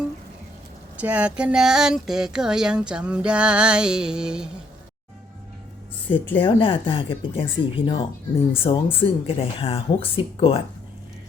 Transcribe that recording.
จากกันนานแต่ก็ยังจำได้ เสร็จแล้วหน้าตาก็เป็นจั่งซี้พี่น้อง หนึ่งสองซึ่งก็ได้50-60 ก้อน